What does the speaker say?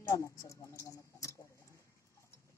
Nokser bone bone phone করে।